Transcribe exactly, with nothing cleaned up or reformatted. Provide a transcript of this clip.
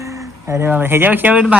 अरे बाबा, ह्याच्यापेक्षा पण.